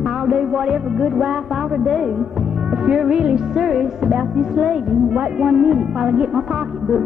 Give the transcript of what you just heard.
I'll do whatever good wife ought to do. If you're really serious about this leaving, wait 1 minute while I get my pocketbook.